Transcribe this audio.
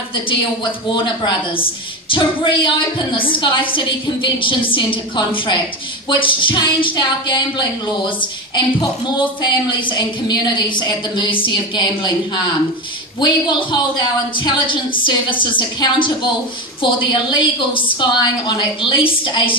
The deal with Warner Brothers to reopen the SkyCity Convention Centre contract, which changed our gambling laws and put more families and communities at the mercy of gambling harm. We will hold our intelligence services accountable for the illegal spying on at least 80